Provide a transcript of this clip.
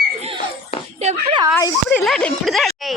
எப்படா இப்படி இல்லை, இப்படிதான்.